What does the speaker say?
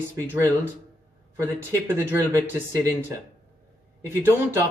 To be drilled for the tip of the drill bit to sit into. If you don't